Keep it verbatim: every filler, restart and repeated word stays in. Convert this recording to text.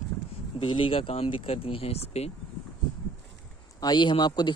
बिजली का काम भी कर दिए हैं इस पे। आइए हम आपको दिखा।